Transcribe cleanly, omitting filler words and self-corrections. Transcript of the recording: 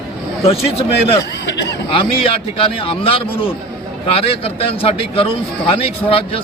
तशीच मेहनत आम्ही या ठिकाणी आमदार म्हणून कार्यकर्त्यांसाठी करून स्थानिक स्वराज्य.